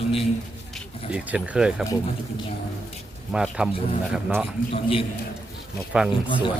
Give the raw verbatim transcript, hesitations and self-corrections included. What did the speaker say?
อีกเช่นเคยครับผม มาทำบุญนะครับเนาะ ตอนเย็น มาฟังสวด